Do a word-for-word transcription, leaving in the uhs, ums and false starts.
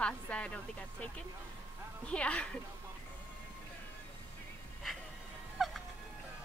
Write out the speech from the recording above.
Classes that I don't think I've taken. Yeah.